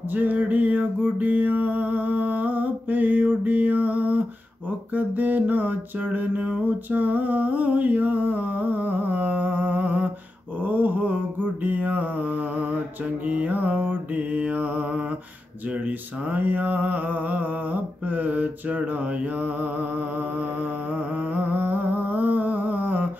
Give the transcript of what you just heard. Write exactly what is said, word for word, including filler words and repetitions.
जेड़ियां गुड्डियां पई उड्डियां, ओ कदे ना चढ़न उचाइयां। ओहो गुड्डियां चंगियां उड्डियां, जेड़ी साइयां आप चढ़ाया।